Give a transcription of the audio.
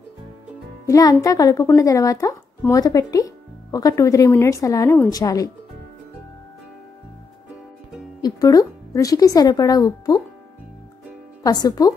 ఇలా అంతా కలుపుకున్న తర్వాత మూత పెట్టి ఒక 2-3 మినిట్స్ అలానే ఉంచాలి. ఇప్పుడు రుచికి సరిపడా ఉప్పు, పసుపు.